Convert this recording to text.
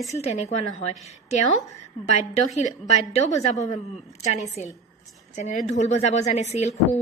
তেনেকুৱা নহয়, তেওঁ বাদ্য বজাব জানিছিল, যেনে ঢোল বজাব জানিছিল, খোল।